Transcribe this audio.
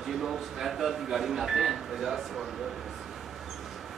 ये लोग सफ़ेद कलर की गाड़ी में आते हैं।